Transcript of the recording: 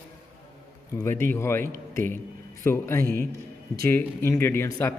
વધી હોય તે. સો અહીં જે ઇન્ગ્રેડિયન્ટ્સ આપી.